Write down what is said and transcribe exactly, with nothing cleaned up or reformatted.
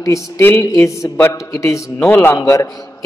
It still is, but it is no longer.